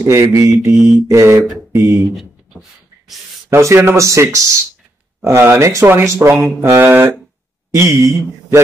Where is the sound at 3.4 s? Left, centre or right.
Right.